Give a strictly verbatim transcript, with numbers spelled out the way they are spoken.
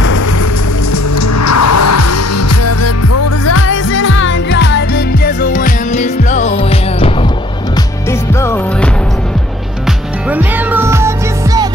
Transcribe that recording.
Leave each other cold as ice and high and dry. The desert wind is blowing, it's blowing. Remember what you said.